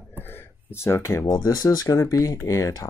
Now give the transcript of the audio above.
We'd say, okay, well, this is going to be anti.